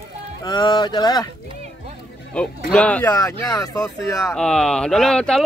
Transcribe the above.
ကလဲၣ် ဒီးညၣ်စီဆှံ ဒီးလၢတၢ်လ